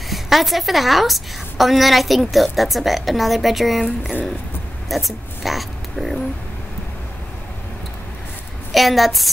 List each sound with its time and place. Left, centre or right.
0.1 s a woman's voice: centre
3.8 s speech: centre
4.8 s a sound: centre
8.7 s a woman's voice: centre